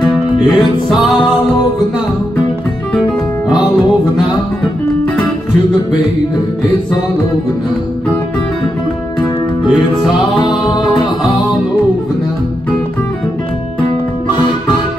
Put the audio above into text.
It's all over now, all over now. Sugar baby, it's all over now. It's all over now.